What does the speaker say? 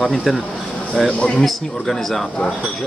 Hlavně ten místní organizátor. Takže